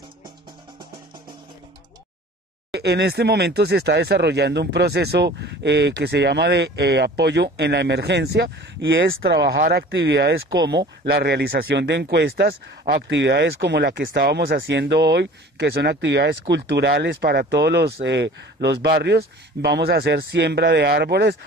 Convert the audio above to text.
En este momento se está desarrollando un proceso que se llama de apoyo en la emergencia y es trabajar actividades como la realización de encuestas, actividades como la que estábamos haciendo hoy, que son actividades culturales para todos los barrios. Vamos a hacer siembra de árboles.